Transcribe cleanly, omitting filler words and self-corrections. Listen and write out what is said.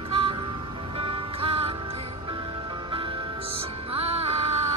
かかってしま。